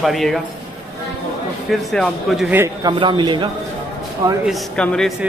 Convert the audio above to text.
मारिएगा तो फिर से आपको जो है एक कमरा मिलेगा और इस कमरे से।